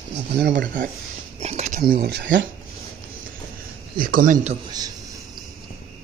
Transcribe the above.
Voy a ponerlo por acá. Acá está mi bolsa, ¿ya? Les comento, pues.